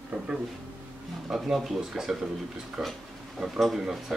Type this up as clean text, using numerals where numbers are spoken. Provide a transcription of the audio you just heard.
Попробуй. Одна плоскость этого лепестка направлена в центр.